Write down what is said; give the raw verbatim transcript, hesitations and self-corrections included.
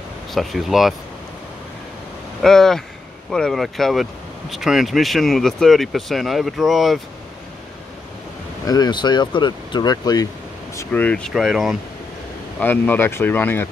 Such is life. Uh, what haven't I covered? It's transmission with a thirty percent overdrive. As you can see, I've got it directly screwed straight on. I'm not actually running a